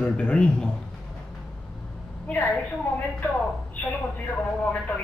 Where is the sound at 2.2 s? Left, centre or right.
Left.